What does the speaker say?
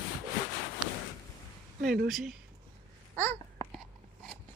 ไหนดูสิ